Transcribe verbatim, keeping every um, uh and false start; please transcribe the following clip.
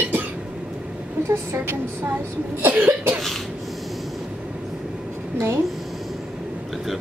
What does circumcised mean? Name? Like a